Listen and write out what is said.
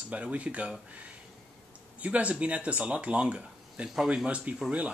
About a week ago. You guys have been at this a lot longer than probably most people realize.